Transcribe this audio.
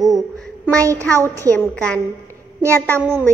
ไม่เท่าเทียมกัน မျှတမှုမ